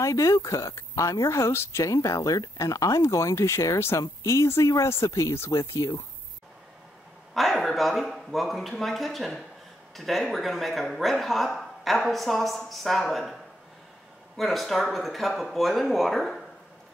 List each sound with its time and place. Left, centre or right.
0.0 s speech: left
7.3 s speech: centre